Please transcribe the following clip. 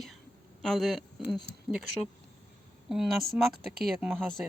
Але якщо на смак такий, як магазин.